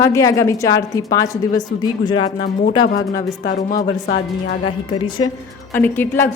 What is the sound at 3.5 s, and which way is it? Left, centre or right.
Speech, left.